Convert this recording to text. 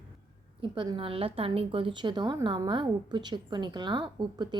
இப்போ அது நல்லா தண்ணி கொதித்ததும் நாம் உப்பு செக் பண்ணிக்கலாம். உப்பு.